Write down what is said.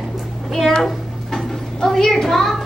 Meow. Over here, Tom.